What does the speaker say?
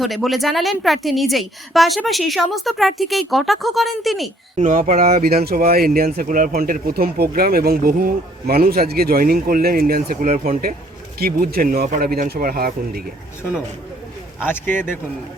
ধরে বলে জানালেন প্রার্থী নিজেই। পাশাপাশি সমস্ত প্রার্থীকেই কটাক্ষ করেন তিনি। নোয়াপাড়া বিধানসভায় ইন্ডিয়ান সেকুলার ফ্রন্টের প্রথম প্রোগ্রাম এবং বহু মানুষ আজকে জয়েনিং করলেন ইন্ডিয়ান সেকুলার ফ্রন্টে। কি বুঝছেন নোয়াপাড়া বিধানসভার হাওয়া কোন দিকে? শুনুন, আজকে দেখুন,